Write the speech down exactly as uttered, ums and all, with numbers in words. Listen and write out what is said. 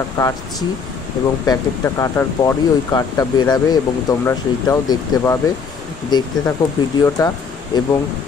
কাটছি এবং প্যাকেটটা কাটার পরই ওই কার্ডটা বেরাবে এবং তোমরা সেইটাও দেখতে পাবে। দেখতে থাকো ভিডিওটা এবং।